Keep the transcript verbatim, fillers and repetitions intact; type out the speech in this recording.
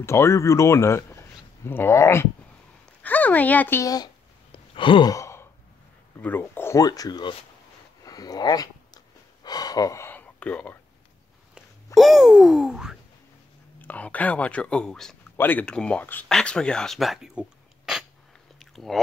Tired of you doing that. Oh. Oh my god. You don't quit, you. Oh, my God. Ooh! I don't care about your oohs. Why they get two marks? Ask me, I smack you.